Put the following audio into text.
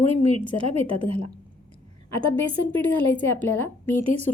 मीठ जरा बेतात घाला. आता बेसन पीठ घालायचे आपल्याला. मी इथे.